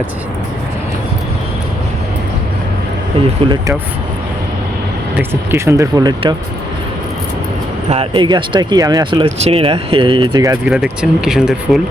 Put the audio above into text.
এই যে ফুলের টব দেখছেন, কি সুন্দর ফুলের টব। আর এই গাছটা কি আমি আসলে চিনি না। এই যে গাছগুলো দেখছেন কি সুন্দর ফুল।